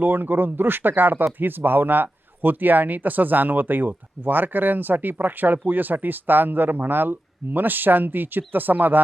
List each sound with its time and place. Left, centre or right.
0.0 s speech: right